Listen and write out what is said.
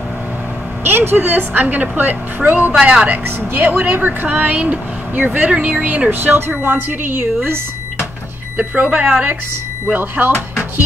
Into this, I'm going to put probiotics. Get whatever kind your veterinarian or shelter wants you to use. The probiotics will help keep